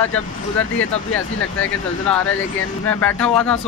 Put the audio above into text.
जब गुजरती है तब भी ऐसे ही लगता है कि ज़लज़ला आ रहा है, लेकिन मैं बैठा हुआ था।